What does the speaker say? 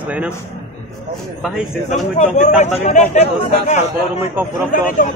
Khlaina bahai jwngjal wngwi tong tei tam bagwi Kokborok sal kolok romwi Kokborok to.